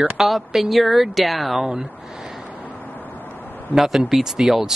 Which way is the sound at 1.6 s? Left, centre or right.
Centre.